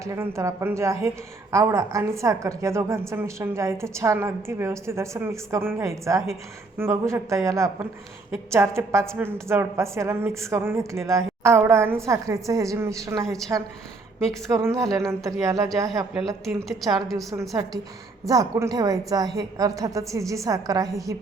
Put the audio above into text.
टाकल्यानंतर आपण जे आहे आवळा आणि साखर या दोघांचं मिश्रण जे आहे ते छान अगदी व्यवस्थित असं मिक्स करून घ्यायचं आहे. बघू शकता, याला आपण एक 4 ते 5 मिनिट जवळपास याला मिक्स करून घेतलेलं आहे. आवळा आणि साखरेचं हे जे मिश्रण आहे छान मिक्स करून झाल्यानंतर याला जे आहे आपल्याला 3 ते 4 दिवसांसाठी झाकून ठेवायचं आहे. अर्थातच ही जी साखर आहे ही.